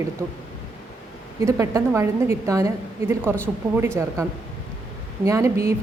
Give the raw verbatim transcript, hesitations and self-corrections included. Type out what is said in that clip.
എടുത്തു. ഇത് പെട്ടെന്ന് വഴന്ന് കിട്ടാൻ ഇതിൽ കുറച്ച് ഉപ്പുപൊടി ചേർക്കാം. ഞാൻ ബീഫ്.